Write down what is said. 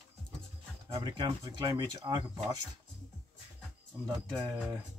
We hebben de camper een klein beetje aangepast. Omdat